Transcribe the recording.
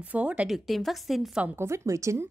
Phố đã được tiêm vaccine phòng COVID-19.